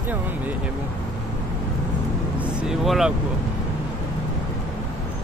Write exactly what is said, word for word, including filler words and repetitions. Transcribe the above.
Bien, hein, mais bon. C'est voilà quoi.